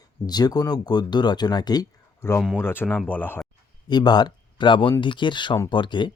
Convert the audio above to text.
যে কোনো গদ্য রচনাকেই রম্য রচনা বলা হয়। এবার প্রাবন্ধিকের সম্পর্কে।